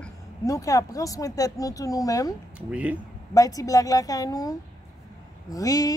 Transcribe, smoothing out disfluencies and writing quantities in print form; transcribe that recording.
Nou ka pran swen tèt nou tou nou menm. Wi. Bay ti blag lakay nou. Ri.